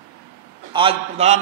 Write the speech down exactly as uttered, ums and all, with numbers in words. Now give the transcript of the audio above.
आज प्रधान।